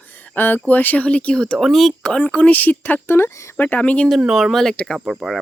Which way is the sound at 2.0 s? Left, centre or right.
Centre.